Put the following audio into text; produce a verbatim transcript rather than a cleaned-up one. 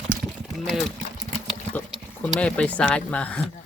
คุณแม่ คุณแม่ไปซ้ายมา